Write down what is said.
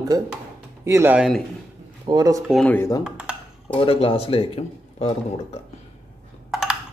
നമുക്ക് ഈ ലായനി ഓരോ സ്പൂൺ വീതം ഓരോ ഗ്ലാസ്സിലേക്കും പകർന്നു കൊടുക്കാം.